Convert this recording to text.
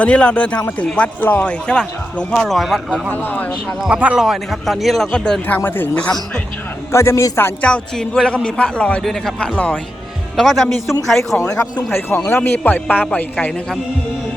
ตอนนี้เราเดินทางมาถึงวัดลอยใช่ป่ะหลวงพ่อลอยวัดหลวงพ่อลอยวัดพระลอยนะครับ ตอนนี้เราก็เดินทางมาถึงนะครับ ก็จะมีศาลเจ้าจีนด้วยแล้วก็มีพระลอยด้วยนะครับ พระลอย แล้วก็จะมีซุ้มขายของนะครับ ซุ้มขายของแล้วมีปล่อยปลาปล่อยไก่นะครับ